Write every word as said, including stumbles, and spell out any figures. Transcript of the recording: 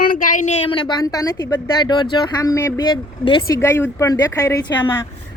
પણ ગાયને એમણે બાંધતા નથી. બધા ઢોર જો સામે બે દેશી ગાયું પણ દેખાઈ રહી છે આમાં.